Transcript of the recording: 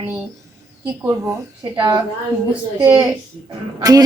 মানে কি করব সেটা বুঝতে।